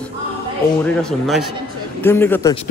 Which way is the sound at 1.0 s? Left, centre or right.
Centre.